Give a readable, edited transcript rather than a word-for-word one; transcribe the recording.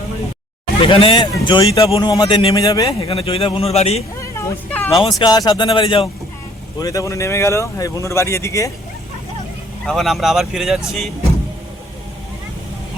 এখানে জয়িতা বনু আমাদের নেমে যাবে, এখানে জয়িতা বনুর বাড়ি। নমস্কার, সাবধানে বাড়ি যাও। জয়িতা বনু নেমে গেল, এই বনুর বাড়ি এদিকে। এখন আমরা আবার ফিরে যাচ্ছি।